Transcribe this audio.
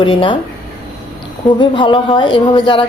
করি না, খুবই ভালো হয়। এভাবে যারা